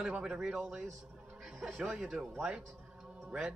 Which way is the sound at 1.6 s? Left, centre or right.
Centre.